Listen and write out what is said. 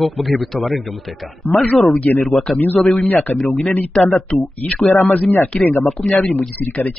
Mu gihe bitobarindira umutekano. Majoro Rugenerwa Kaminzobe w'imyaka 46 yishwe yari amaze imyaka irenga 20 mu gisirikare.